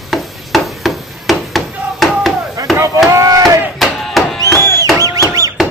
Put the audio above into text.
Let's go, boys!